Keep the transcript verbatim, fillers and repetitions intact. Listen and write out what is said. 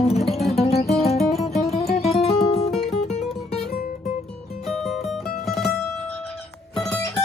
(no speech)